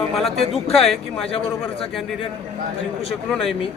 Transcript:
मला ते दुःख आहे की माझ्याबरोबरचा कॅन्डिडेट जिंकू शकलो नाही मी.